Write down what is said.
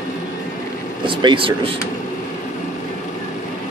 The spacers.